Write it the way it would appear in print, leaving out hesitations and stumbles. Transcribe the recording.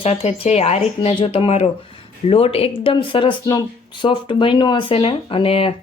સાથે છે આ રીતના જો તમારો લોટ એકદમ સરસનો સોફ્ટ બન્યો હશે ને અને.